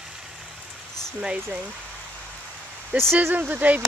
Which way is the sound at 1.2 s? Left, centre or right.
Centre.